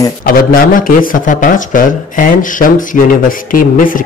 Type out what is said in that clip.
अवधनामा के सफ़ा 5 पर ऐन शम्स यूनिवर्सिटी मिस्र।